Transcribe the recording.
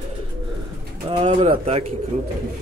Dobra, taki krótki.